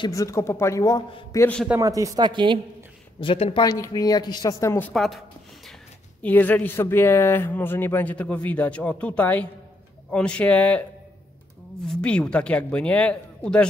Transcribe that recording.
Się brzydko popaliło. Pierwszy temat jest taki, że ten palnik mi jakiś czas temu spadł i jeżeli sobie, może nie będzie tego widać, o tutaj on się wbił tak jakby, nie?